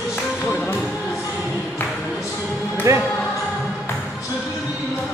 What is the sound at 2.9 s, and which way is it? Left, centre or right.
Speech, right.